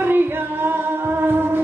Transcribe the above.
Maria.